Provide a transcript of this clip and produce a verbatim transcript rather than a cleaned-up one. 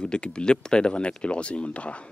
Dëkk bi lépp tey dafa nekk ci loxo Sëñ Muntaxa.